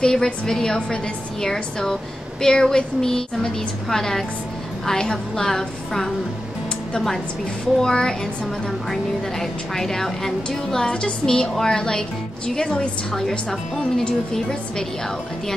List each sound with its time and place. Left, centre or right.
0.0 s speech: centre
7.8 s a woman's voice: centre
13.5 s speech: centre